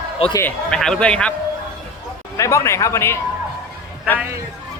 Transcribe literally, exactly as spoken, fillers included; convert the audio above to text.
โอเค ไปหาเพื่อนๆกันครับ ได้บล็อกไหนครับวันนี้ ได้